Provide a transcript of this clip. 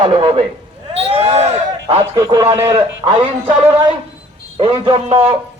চালু হবে। আজকে কোরআনের আইন চালু নাই, এই জন্য।